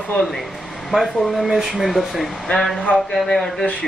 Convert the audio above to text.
Full name? My full name is Shaminder Singh. And how can I address you?